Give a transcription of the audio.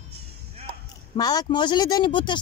Малък, може ли да ни буташ?